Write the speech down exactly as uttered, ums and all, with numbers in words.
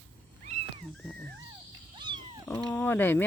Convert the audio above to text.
โอ้ได้แม